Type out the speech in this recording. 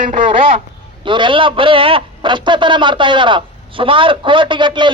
ಇವರು? ಇವರೆಲ್ಲ ಬರೇ ಭ್ರಷ್ಟತನ ಮಾಡ್ತಾ ಇದಾರ. ಸುಮಾರು ಕೋಟಿಗಟ್ಟಲೆ.